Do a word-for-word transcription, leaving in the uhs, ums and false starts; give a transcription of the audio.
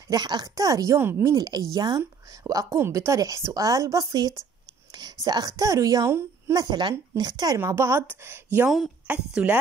رح أختار يوم من الأيام وأقوم بطرح سؤال بسيط. سأختار يوم، مثلا نختار مع بعض يوم الثلاثاء.